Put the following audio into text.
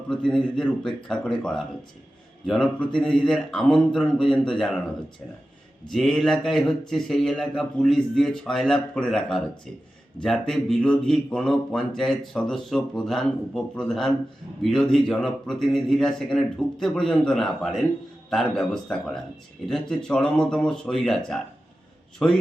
প্রতিনিধিদের উপেক্ষা করে করা হচ্ছে, জনপ্রতিনিধিদের আমন্ত্রণ পর্যন্ত জানানো হচ্ছে না। যে এলাকায় হচ্ছে সেই এলাকা পুলিশ দিয়ে ছয়লাপ করে রাখা হচ্ছে, যাতে বিরোধী কোনো পঞ্চায়েত সদস্য, প্রধান, উপপ্রধান, বিরোধী জনপ্রতিনিধিরা সেখানে ঢুকতে পর্যন্ত না পারেন, তার ব্যবস্থা করা হচ্ছে। এটা হচ্ছে চরমতম স্বৈরাচার।